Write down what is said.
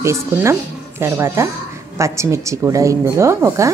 వేసుకున్నాం. తర్వాత పచ్చిమిర్చి కూడా ఇందులో ఒక